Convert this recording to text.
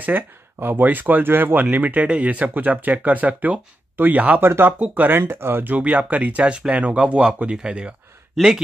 है, voice call जो है वो अनलिमिटेड है, ये सब कुछ आप चेक कर सकते हो। तो यहाँ पर तो आपको करंट जो भी आपका रिचार्ज प्लान होगा वो आपको दिखाई देगा। लेकिन